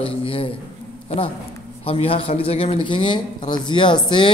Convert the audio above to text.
रही है, है ना। हम यहाँ खाली जगह में लिखेंगे रजिया से।